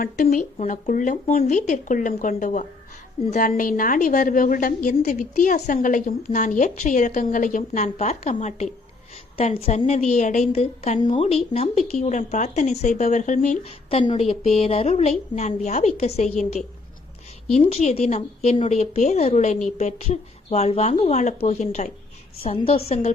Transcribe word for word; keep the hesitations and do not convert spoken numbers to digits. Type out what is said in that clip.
மட்டுமே உனக்குள்ளும் உன் வீட்டிற்குள்ளும் கொண்டு வா. தன்னை நாடி வருபவர்களிடம் எந்த வித்தியாசங்களையும் நான் ஏற்ற இறக்கங்களையும் நான் பார்க்க மாட்டேன். தன் சன்னதியை அடைந்து கண்மூடி நம்பிக்கையுடன் பிரார்த்தனை செய்பவர்கள் மேல் தன்னுடைய பேரருளை நான் வியாபிக்க செய்கின்றேன். இன்றைய தினம் என்னுடைய பேரருளை நீ பெற்று வாழ்வாங்கு வாழப்போகின்றாய். சந்தோஷங்கள்.